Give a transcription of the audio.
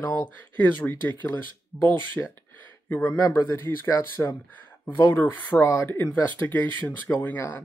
And all his ridiculous bullshit. You remember that he's got some voter fraud investigations going on.